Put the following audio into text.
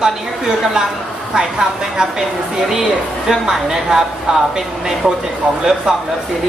ตอนนี้ก็คือกำลังถ่ายทำนะครับเป็นซีรีส์เรื่องใหม่นะครับเป็นในโปรเจกต์ของ Love Song Love Series.